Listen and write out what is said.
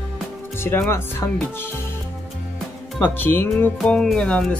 こちらが3匹。まあ、キングコングなんです。